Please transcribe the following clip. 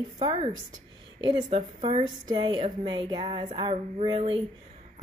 1st. It is the first day of May, guys. I really